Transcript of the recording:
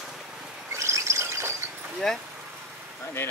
Gì đấy? Đây.